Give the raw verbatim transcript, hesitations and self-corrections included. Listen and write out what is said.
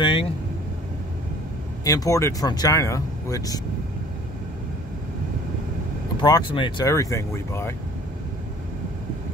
Thing imported from China, which approximates everything we buy.